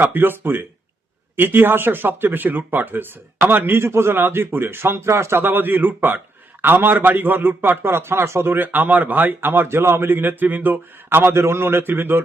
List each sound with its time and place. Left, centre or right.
0.0 s a man's voice: right